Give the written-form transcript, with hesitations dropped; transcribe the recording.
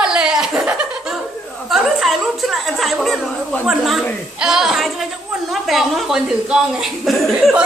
เลยอะ ตอนที่ถ่ายรูปใช่ไหมถ่ายพวกนี้อ้วนนะ เออ ถ่ายทำไมจะอ้วนเนาะแปลกเนาะ คนถือกล้องไง